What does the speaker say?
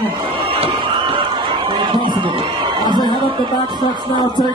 Impossible. As they head up the backstretch now, take.